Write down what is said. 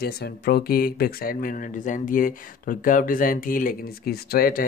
J7 Pro की back side में इन्होंने डिज़ाइन दिए, थोड़ी कर्व डिज़ाइन थी लेकिन इसकी स्ट्रेट है।